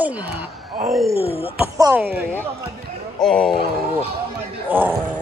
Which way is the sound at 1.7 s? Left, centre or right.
Centre.